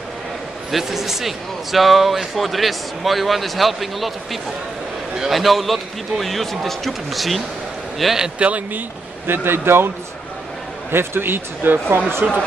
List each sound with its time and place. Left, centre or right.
0.7 s a man's voice: centre
8.4 s speech: right
9.3 s speech: right
10.9 s speech: right
12.2 s speech: right